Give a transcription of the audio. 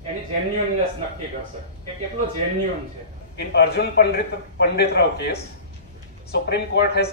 એની જેન્યુઇનનેસ નક્કી કરશે કે કેટલો જેન્યુઇન છે. In Arjun Panditrao case, Supreme Court has